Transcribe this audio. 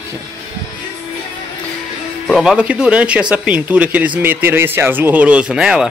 Provável que durante essa pintura que eles meteram esse azul horroroso nela,